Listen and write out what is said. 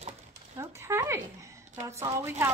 Okay, that's all we have.